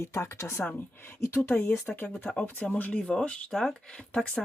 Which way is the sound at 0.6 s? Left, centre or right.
Left.